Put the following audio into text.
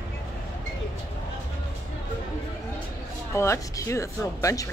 Oh, that's cute. That's a little bench right